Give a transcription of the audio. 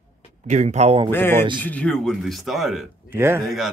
Giving power with the voice. Man, You should hear when they started. They got